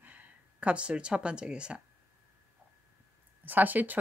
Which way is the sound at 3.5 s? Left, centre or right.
Right.